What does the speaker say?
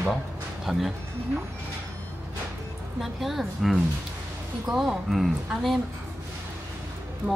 다니엘? 남편, 이거 안에.